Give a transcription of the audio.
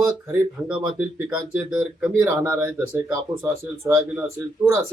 खरीप हंगामातील पिकांचे दर कमी राहणार आहे, जसे कापूस असेल, सोयाबीन असेल, तूर असेल.